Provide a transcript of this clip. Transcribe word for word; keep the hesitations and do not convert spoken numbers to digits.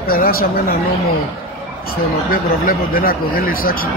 Περάσαμε ένα νόμο στον οποίο προβλέπονται ένα κονδύλι της τάξης.